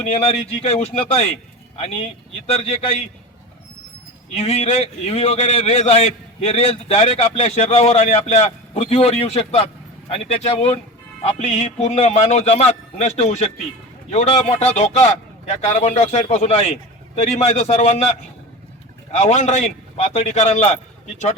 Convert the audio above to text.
येणारी जी काही उष्णता आहे आणि इतर जे काही युव्ही वगैरे रेज आहेत, हे रेज डायरेक्ट आपल्या शरीरावर आणि आपल्या पृथ्वीवर येऊ शकतात आणि त्याच्यामुळे आपली ही पूर्ण मानव जमात नष्ट होऊ शकते. एवढा मोठा धोका या कार्बन डायऑक्साईड पासून आहे. तरी माझं सर्वांना आव्हान राहील पाथर्डीकरांना की छोट्या.